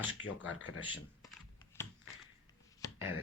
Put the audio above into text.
Aşk yok arkadaşım. Evet.